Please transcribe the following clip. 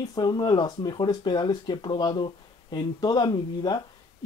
Fue uno de los mejores pedales que he probado en toda mi vida.